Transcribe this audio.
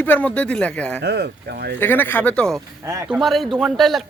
মধ্যে দিলে কে? এখানে খাবে তো? তোমার এই দোকানটাই।